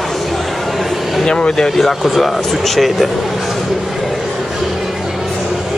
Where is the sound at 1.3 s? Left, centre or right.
Left.